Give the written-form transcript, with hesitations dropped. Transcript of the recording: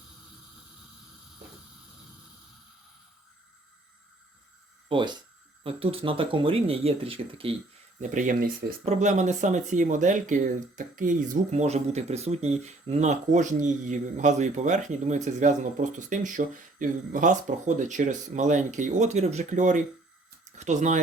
Ось. От тут на такому рівні є трішки такий неприємний свист. Проблема не саме цієї модельки, такий звук може бути присутній на кожній газовій поверхні. Думаю, це зв'язано просто з тим, що газ проходить через маленький отвір в жикльорі. Хто знає.